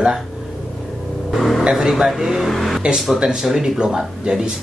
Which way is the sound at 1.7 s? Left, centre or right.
Centre.